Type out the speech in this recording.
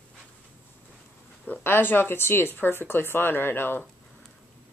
As y'all can see, it's perfectly fine right now.